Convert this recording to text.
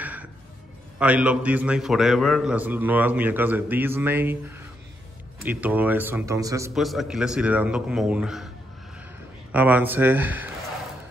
I Love Disney Forever, las nuevas muñecas de Disney y todo eso. Entonces, pues aquí les iré dando como un avance.